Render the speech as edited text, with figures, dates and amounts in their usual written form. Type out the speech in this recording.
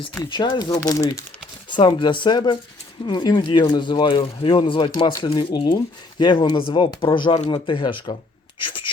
Чай зроблений сам для себе. Іноді його називають масляний улун. Я його називав прожарена ТГшка.